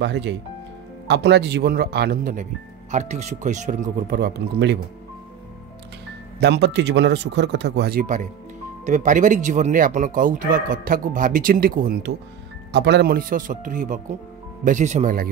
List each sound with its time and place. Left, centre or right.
0.0 s speech: right
6.4 s speech: right